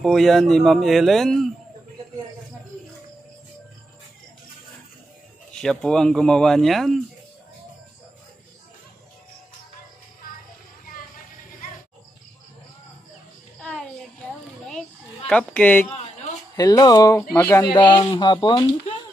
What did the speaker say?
Po yan ni Ma'am Ellen. Siya po ang gumawa niyan. Cupcake. Hello, magandang hapon.